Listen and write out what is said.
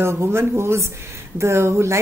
The woman who